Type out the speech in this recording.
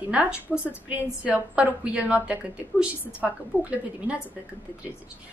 Și poți să-ți prinzi părul cu el noaptea când te culci și să-ți facă bucle pe dimineață pe când te trezești.